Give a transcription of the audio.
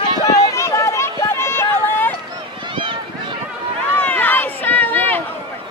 Charlotte, you got it, Charlotte! Nice, Charlotte!